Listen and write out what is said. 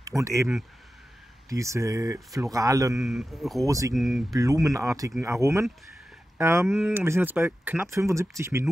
Und eben diese floralen, rosigen, blumenartigen Aromen. Wir sind jetzt bei knapp 75 Minuten.